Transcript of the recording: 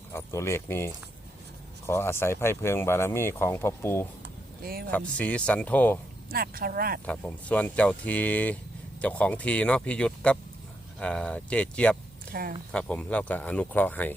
เอาตัวเลขนี้ ขออาศัยไพ่เพิงบารมีของพ่อปู เจวัน ครับศรีสันโธ นาคราช ครับผมส่วนเจ้าทีเจ้าของทีเนาะพี่ยุทธกับเจเจี๊ยบ ค่ะ ครับผมเราก็อนุเคราะห์ให้